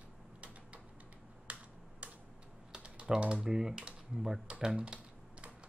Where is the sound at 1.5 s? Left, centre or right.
Right.